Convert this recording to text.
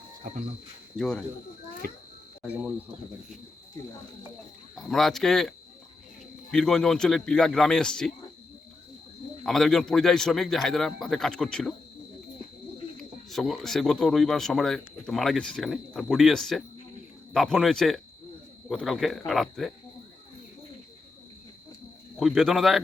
আপনার নাম? জোর। আমরা আজকে পীরগঞ্জ অঞ্চলের পীরগা গ্রামে এসেছি। আমাদের একজন পরিযায়ী শ্রমিক যে হায়দ্রাবাদে কাজ করছিল, সে গত রবিবার সোমবারে একটু মারা গেছে। সেখানে তার বডি এসছে, দাফন হয়েছে গতকালকে রাত্রে। খুবই বেদনাদায়ক।